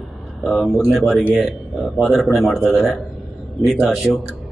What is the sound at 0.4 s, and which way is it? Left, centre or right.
A man's voice, centre.